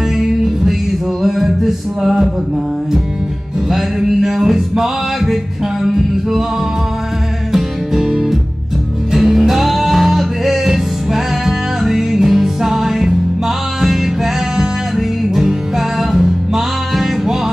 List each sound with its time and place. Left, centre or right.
0.2 s music: centre
3.6 s music: centre
7.5 s music: centre